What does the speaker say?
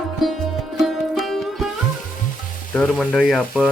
तर मंडळी, आपण